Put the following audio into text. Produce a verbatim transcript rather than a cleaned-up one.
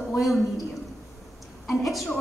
Oil medium. An extra.